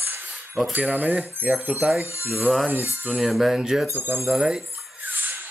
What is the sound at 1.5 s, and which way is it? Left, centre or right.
Speech, right.